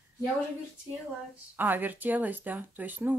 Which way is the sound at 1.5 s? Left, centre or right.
Right.